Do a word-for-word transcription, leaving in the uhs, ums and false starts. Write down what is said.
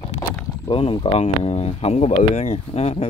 Bốn năm con không có bự nữa nha. Nó.